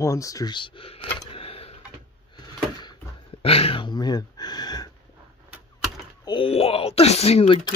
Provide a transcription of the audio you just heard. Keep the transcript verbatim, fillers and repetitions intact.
Monsters. Oh man. Oh wow, this thing's like